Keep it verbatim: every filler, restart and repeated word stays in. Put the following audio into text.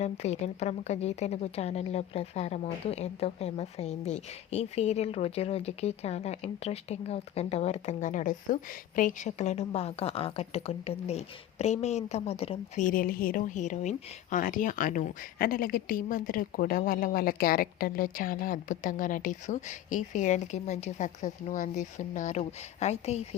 Serial ప్రముఖ G Telugu ఛానల్లో ప్రసారమవుతూ ఎంతో ఫేమస్ అయింది. ఈ సీరియల్ రోజు రోజుకి చాలా ఇంట్రెస్టింగ్గా, ఉత్కంఠభరితంగా నడుస్తూ ప్రేక్షకులను బాగా ఆకట్టుకుంటుంది. ప్రేమ ఎంత మధురం serial hero heroine Arya, Anu and అలాగే టీం అందరూ కూడా వాళ్ళ వాళ్ళ క్యారెక్టర్లో చాలా అద్భుతంగా నటిస్తూ ఈ సీరియల్కి మంచి సక్సెస్ను అందిస్తున్నారు. అయితే ఈ.